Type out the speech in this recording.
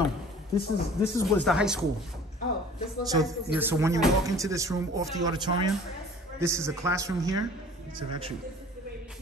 This was the high school. Oh, this was high school. So yeah, so when you walk into this room off the auditorium, this is a classroom here. It's actually.